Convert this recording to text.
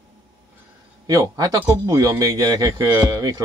Jó, hát akkor bújjon még, gyerekek, mikro.